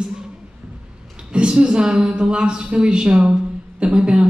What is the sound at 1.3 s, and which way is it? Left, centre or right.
A woman's voice, right.